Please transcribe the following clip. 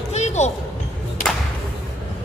풀고.